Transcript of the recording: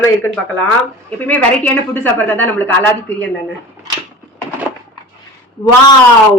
இருக்குன்னு பார்க்கலாம். எப்பயுமே வெரைட்டியான ஃபுட்டு சாப்பிட்றதா தான் நம்மளுக்கு அலாதி பிரியம் தானே. வாவ்!